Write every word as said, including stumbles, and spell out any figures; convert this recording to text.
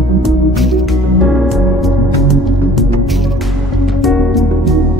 (no speech)